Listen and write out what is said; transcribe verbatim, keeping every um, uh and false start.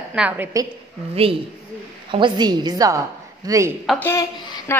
Nào, repeat the. Không có gì với giờ. The. Ok. Nào.